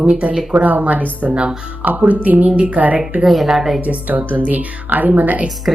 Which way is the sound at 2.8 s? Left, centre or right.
Right.